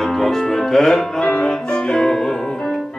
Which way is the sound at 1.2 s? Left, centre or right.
Left.